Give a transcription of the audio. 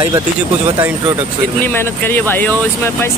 भाई भतीजे कुछ बता इंट्रोडक्शन। इतनी मेहनत करिए भाई और इसमें पैसे।